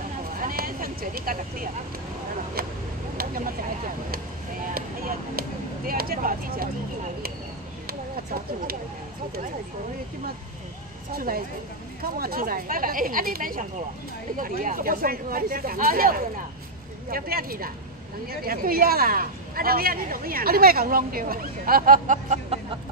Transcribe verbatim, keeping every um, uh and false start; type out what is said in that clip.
按呢算济你加六点。感觉知影食。嘿啊，哎呀，对啊，这热天食煮煮的你。较早煮，炒菜菜，这马出来，较晚出来。拜拜，欸，啊你免上课啊？你阁伫遐？我上课啊，你啊，歇睏啊？行壁去啦。也对遐啦。啊，人遐你怎样？啊，你莫共弄著。